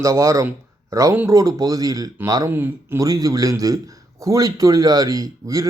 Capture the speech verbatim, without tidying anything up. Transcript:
வாரம் round road பகுதியில் மரம் முறிந்து விழுந்து கூலித் தொழிலாளி உயிர்.